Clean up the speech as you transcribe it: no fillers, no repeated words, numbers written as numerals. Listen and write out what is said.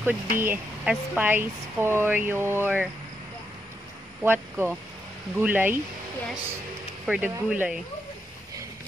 Could be a spice for your what ko? Gulay? Yes. For the gulay.